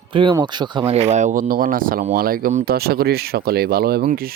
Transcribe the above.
প্রিয় মৎস্য খামারি ভাই ও বন্ধুগণ, আসসালামু আলাইকুম। তো আশা করি সকলেই ভালো এবং কি।